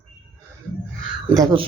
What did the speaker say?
দেখো।